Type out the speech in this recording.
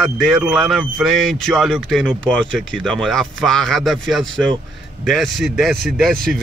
Lá na frente, olha o que tem no poste aqui, dá uma olhada, a farra da fiação. Desce, desce, desce.